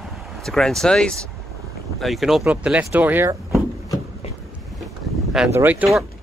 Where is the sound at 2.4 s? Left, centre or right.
Centre.